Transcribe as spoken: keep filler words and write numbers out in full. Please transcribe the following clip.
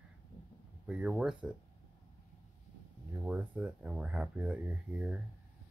But you're worth it. You're worth it, and we're happy that you're here.